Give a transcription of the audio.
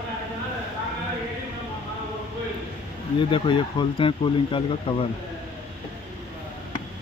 ये देखो, ये खोलते हैं कूलिंग कॉइल का कवर।